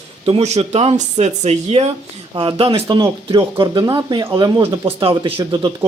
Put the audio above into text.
Тому що там все це є. Даний станок трьохкоординатний, але можна поставити ще додатково.